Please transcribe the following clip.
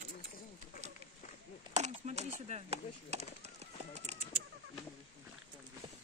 Ну, смотри сюда.